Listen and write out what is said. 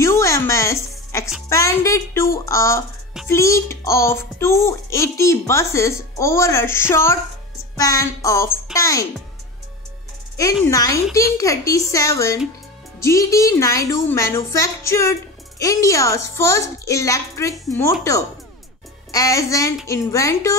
UMS expanded to a fleet of 280 buses over a short span of time. In 1937, G.D. Naidu manufactured India's first electric motor. As an inventor